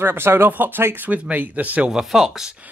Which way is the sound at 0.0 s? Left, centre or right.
Right.